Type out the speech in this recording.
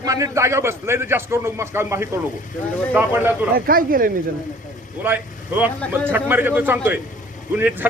नीट जागेवर बस, लय जास्त करू नको, मस्त माही करू नको. सापडला तुला. नाही, काय केलंय मी त्यांना? तुला हो, झक मारायच्या तू सांगतोय, तू नीट झक.